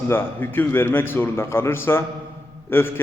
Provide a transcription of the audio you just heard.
Hüküm vermek zorunda kalırsa.